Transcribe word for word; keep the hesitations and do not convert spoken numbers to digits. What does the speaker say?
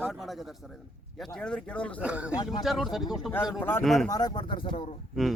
Plot ಮಾಡಕತ್ತಾರ sir ಇದನ್ನ. ಎಷ್ಟು ಹೇಳಿದ್ರೆ ಕೇಳೋಲ್ಲ ಸರ್ ಅವರು. ಪ್ಲಾಟ್ ಮಾಡಿ ಮಾರಾಕ್ ಮಾಡ್ತಾರೆ ಸರ್ ಅವರು. ಹ್ಞೂ.